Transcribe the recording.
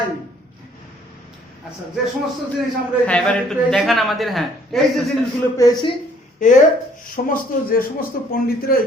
আচ্ছা, যে সমস্ত জিনিস আমরা হ্যাঁ, এবার একটু দেখান আমাদের। হ্যাঁ, এই যে জিনিসগুলো পেয়েছি, এ সমস্ত যে সমস্ত পণ্ডিতরা।